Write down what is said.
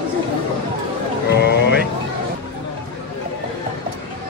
Oi.